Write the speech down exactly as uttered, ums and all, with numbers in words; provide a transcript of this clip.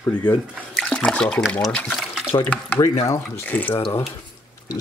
Pretty good. Rinse off a little more. So I can, right now, just take that off.